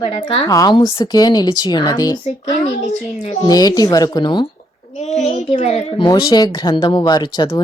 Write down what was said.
ఆ ముసుకే నిలిచియున్నది. నేటి వరకును. నేటి వరకు. మోషే గ్రంథము వారు చదువు.